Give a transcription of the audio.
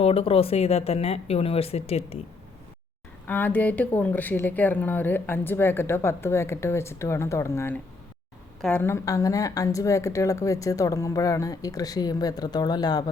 Road cross ചെയ്താൽ തന്നെ university എത്തി. ആദ്യമായിട്ട് കൂൺ കൃഷിയിലേക്ക് ഇറങ്ങണവർ 5 പാക്കറ്റോ 10 പാക്കറ്റോ വെച്ചിട്ട് വേണം തുടങ്ങാൻ. കാരണം അങ്ങനെ 5 പാക്കറ്റുകളൊക്കെ വെച്ച് തുടങ്ങുമ്പോഴാണ് ഈ കൃഷി ചെയ്യുമ്പോൾ എത്രത്തോളം ലാഭം.